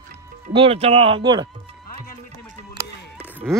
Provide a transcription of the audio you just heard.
ڳڑ چوا، ڳڑ۔